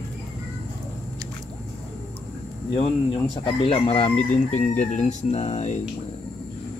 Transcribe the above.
Yun, yung sa kabila, marami din fingerlings na.